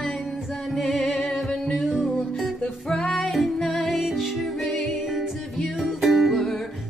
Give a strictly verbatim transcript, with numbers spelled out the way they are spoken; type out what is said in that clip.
I never knew the Friday night charades of youth were.